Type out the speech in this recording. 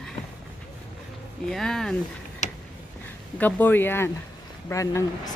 Yan. Gabor yan. Brand ng